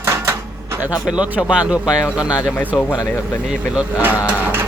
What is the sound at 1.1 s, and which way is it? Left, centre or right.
Speech, centre.